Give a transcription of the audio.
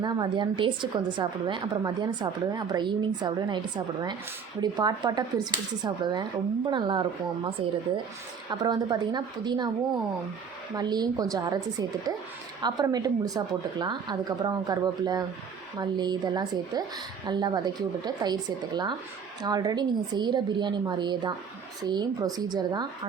மத்தியானம் டேஸ்ட்டுக்கு கொஞ்சம் சாப்பிடுவேன், அப்புறம் மத்தியானம் சாப்பிடுவேன், அப்புறம் ஈவினிங் சாப்பிடுவேன், நைட்டு சாப்பிடுவேன். இப்படி பார்ட் பார்ட்டாக பிரித்து பிரித்து சாப்பிடுவேன். ரொம்ப நல்லாயிருக்கும் அம்மா செய்கிறது. அப்புறம் வந்து பார்த்திங்கன்னா புதினாவும் மல்லியும் கொஞ்சம் அரைச்சி சேர்த்துட்டு அப்புறமேட்டு முழுசாக போட்டுக்கலாம். அதுக்கப்புறம் கருவேப்பிலை, மல்லி இதெல்லாம் சேர்த்து நல்லா வதக்கி விட்டுட்டு தயிர் சேர்த்துக்கலாம். ஆல்ரெடி நீங்கள் செய்கிற பிரியாணி மாதிரியே தான், சேம் ப்ரொசீஜர் தான்.